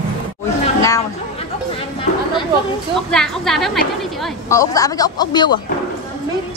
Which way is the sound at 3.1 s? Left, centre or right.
Centre.